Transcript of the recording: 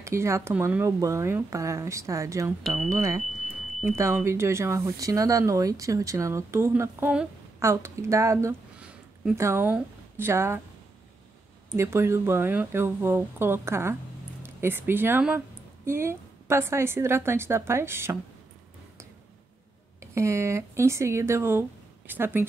Aqui já tomando meu banho para estar adiantando, né? Então, o vídeo de hoje é uma rotina da noite, rotina noturna com autocuidado. Então, já depois do banho, eu vou colocar esse pijama e passar esse hidratante da Paixão. Em seguida, eu vou estar penteando.